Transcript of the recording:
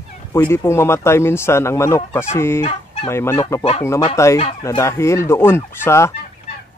Pwede pong mamatay minsan ang manok kasi may manok na po akong namatay na dahil doon sa